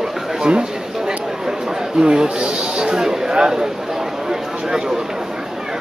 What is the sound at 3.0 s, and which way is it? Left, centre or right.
Speech, centre.